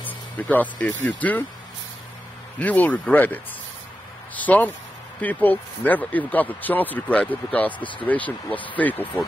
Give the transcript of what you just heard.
Because if you do, you will regret it. Some people never even got the chance to regret it because the situation was fatal for